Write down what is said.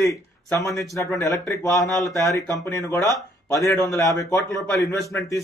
సంబంధించినటువంటి ఎలక్ట్రిక్ వాహనాల తయారీ కంపెనీని కూడా 1750 కోట్ల రూపాయలు ఇన్వెస్ట్మెంట్.